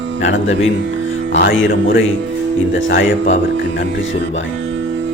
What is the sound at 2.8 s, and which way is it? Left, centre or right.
Speech, left.